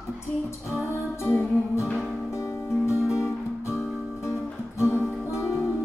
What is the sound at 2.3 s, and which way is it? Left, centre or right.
Music, left.